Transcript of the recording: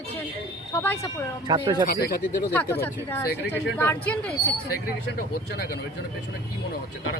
সবাই সাপোর্ট। ছাত্রছাত্রীদেরও দেখতে পাচ্ছি। ছাত্রছাত্রীরা এসেছেন, গার্জিয়ানরা এসেছেন। সেগ্রিগেশনটা হচ্ছে না কেন? এর জন্য পেছনে কি মনে হচ্ছে, কারা?